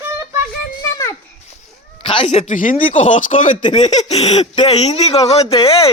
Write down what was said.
খাইছে তুই হিন্দি কহস কবে তে রে? তে হিন্দি কবে তে?